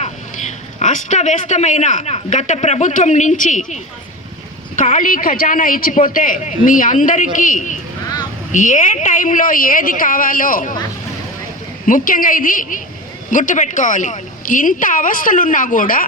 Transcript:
అస్తవ్యస్తమైన గత ప్రభుత్వం నుంచి ఖాళీ ఖజానా ఇచ్చిపోతే మీ అందరికీ ఏ టైంలో ఏది కావాలో ముఖ్యంగా ఇది గుర్తుపెట్టుకోవాలి. ఇంత అవస్థలున్నా కూడా.